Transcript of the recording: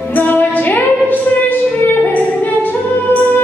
Na dzień szczęśliwy.